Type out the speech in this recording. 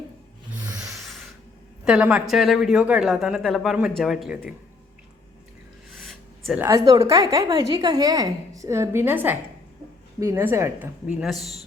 त्याला मागच्या वेळेला व्हिडिओ काढला होता ना, त्याला फार मज्जा वाटली होती. चला, आज दोडका आहे काय भाजी का हे आहे? बिनस आहे, बिनस आहे वाटतं, बिनस.